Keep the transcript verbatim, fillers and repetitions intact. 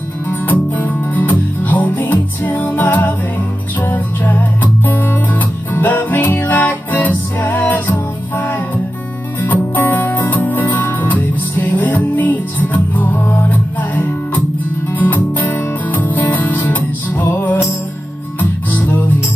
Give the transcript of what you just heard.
Hold me till my veins run dry. Love me like the sky's on fire. Oh, baby, stay with me till the morning light. See this war slowly.